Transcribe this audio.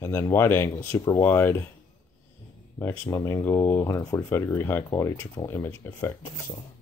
And then wide angle, super wide, maximum angle, 145 degree high quality triple image effect. So.